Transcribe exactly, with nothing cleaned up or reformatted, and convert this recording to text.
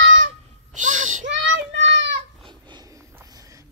Shh.